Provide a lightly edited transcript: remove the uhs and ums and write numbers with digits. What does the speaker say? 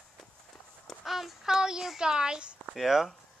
How are you guys? Yeah?